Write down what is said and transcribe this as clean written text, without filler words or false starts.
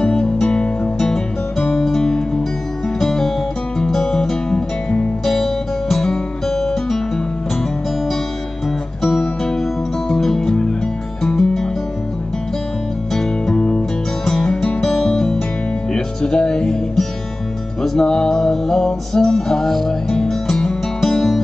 If today was not a lonesome highway.